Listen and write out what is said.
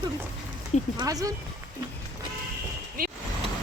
अजून.